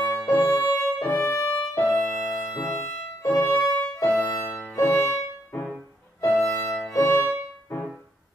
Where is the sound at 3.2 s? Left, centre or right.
Left.